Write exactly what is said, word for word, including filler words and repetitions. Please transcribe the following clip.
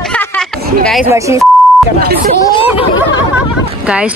Guys, Varshini. Guys.